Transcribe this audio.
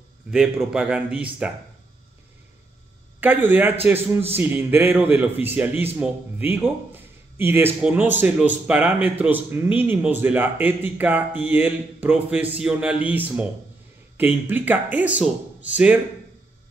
De propagandista. Callo de Hacha es un cilindrero del oficialismo, digo, y desconoce los parámetros mínimos de la ética y el profesionalismo, que implica eso, ser